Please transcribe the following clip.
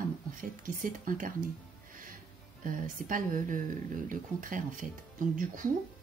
en fait, qui s'est incarnée. C'est pas le contraire, en fait. Donc du coup,